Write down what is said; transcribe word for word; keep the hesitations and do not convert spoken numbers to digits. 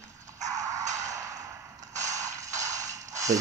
But